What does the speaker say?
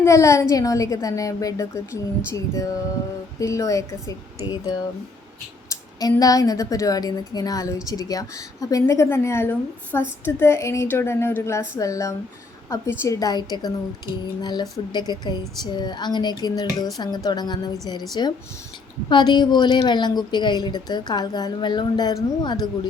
ഇതെല്ലാവരും ചെയ്യണ പോലെയൊക്കെ തന്നെ ബെഡൊക്കെ ക്ലീൻ ചെയ്ത് പില്ലോയൊക്കെ സെറ്റ് ചെയ്ത് എന്താ ഇന്നത്തെ പരിപാടി എന്നൊക്കെ ഇങ്ങനെ ആലോചിച്ചിരിക്കുക. അപ്പോൾ എന്തൊക്കെ തന്നെയായാലും ഫസ്റ്റത്തെ എണീറ്റോടെ തന്നെ ഒരു ഗ്ലാസ് വെള്ളം, അപ്പോൾ ഇച്ചിരി ഡയറ്റൊക്കെ നോക്കി നല്ല ഫുഡൊക്കെ കഴിച്ച് അങ്ങനെയൊക്കെ ഇന്നൊരു ദിവസം അങ്ങ് തുടങ്ങാമെന്ന് വിചാരിച്ച്. അപ്പോൾ അതേപോലെ വെള്ളം കുപ്പി കയ്യിലെടുത്ത് കാൽകാലം വെള്ളം ഉണ്ടായിരുന്നു, അത് കുടിച്ചു.